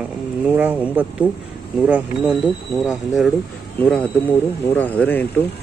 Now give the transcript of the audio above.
109, 111, 112, 113, 118.